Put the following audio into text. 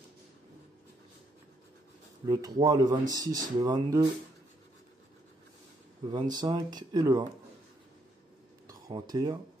Le 3, le 26, le 22, le 25 et le 1. 31.